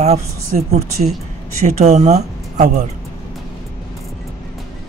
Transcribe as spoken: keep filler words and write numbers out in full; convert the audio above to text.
আফসোসে পড়ছে সেটাও না আবার।